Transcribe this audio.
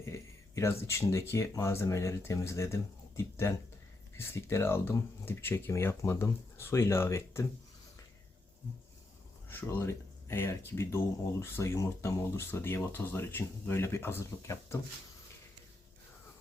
Biraz içindeki malzemeleri temizledim. Dipten pislikleri aldım. Dip çekimi yapmadım. Su ilave ettim. Şuraları eğer ki bir doğum olursa, yumurtlama olursa diye vatozlar için böyle bir hazırlık yaptım.